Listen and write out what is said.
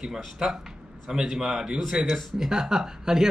きました。鮫島流星です。いや、ありが